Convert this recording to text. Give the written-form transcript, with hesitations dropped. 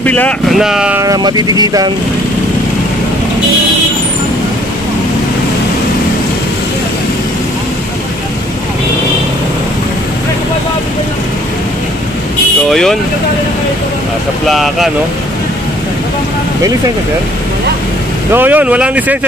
Kabila na matitikitan. So, yun. Sa plaka, no? May lisensya, sir? Wala. So, yun. Walang lisensya.